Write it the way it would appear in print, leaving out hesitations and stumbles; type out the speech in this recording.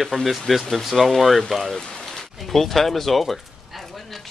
From this distance, so don't worry about it. Pool time is over. I wouldn't have.